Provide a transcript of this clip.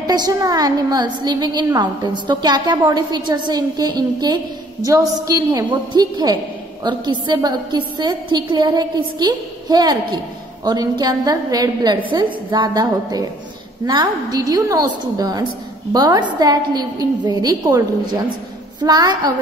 Adaptation animals living in mountains. तो क्या क्या बॉडी फीचर्स है इनके? इनके जो स्किन है वो थिक है और किससे थिक लेयर है किसकी? हेयर की, और इनके अंदर red blood cells ज्यादा होते हैं। Now did you know students, birds that live in very cold regions fly away.